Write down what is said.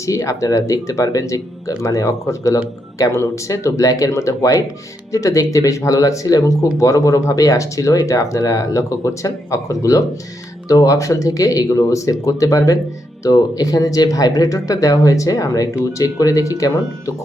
আপনারা দেখতে পারবেন যে মানে অক্ষরগুলো কেমন উঠছে। তো ব্ল্যাকের মধ্যে হোয়াইট, যেটা দেখতে বেশ ভালো লাগছিল এবং খুব বড় বড়ভাবেই আসছিল, এটা আপনারা লক্ষ্য করছেন অক্ষরগুলো। তো অপশন থেকে এগুলো সেভ করতে পারবেন। তো এখানে যে ভাইব্রেটরটা দেওয়া হয়েছে আমরা একটু চেক করে দেখি কেমন। তো।